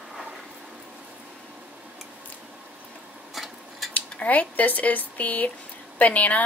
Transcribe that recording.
Alright, this is the banana